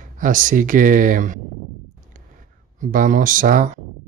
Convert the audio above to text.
Así que vamos a